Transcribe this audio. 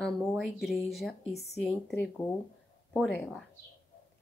Amou a Igreja e se entregou por ela.